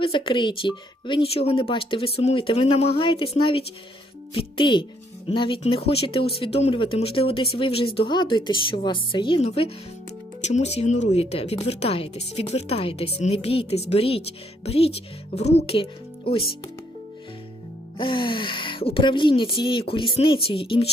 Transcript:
Ви закриті, ви нічого не бачите, ви сумуєте, ви намагаєтесь навіть піти, навіть не хочете усвідомлювати, можливо, десь ви вже здогадуєтесь, що у вас це є, але ви чомусь ігноруєте, відвертаєтесь, відвертаєтесь, не бійтесь, беріть, беріть в руки ось управління цією колісницею і.